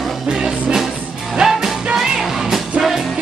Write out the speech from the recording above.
Business every day.